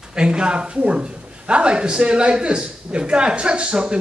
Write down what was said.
And God formed him. I like to say it like this. If God touched something,